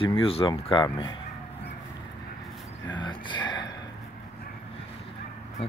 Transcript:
Семью замками. Вот.